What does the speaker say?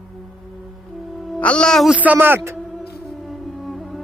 আল্লাহুস Samad.